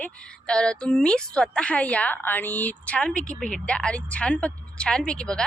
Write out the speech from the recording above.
तर तुम्ही स्वतः या आणि छानपैकी भेट द्या आणि छानपैकी बघा.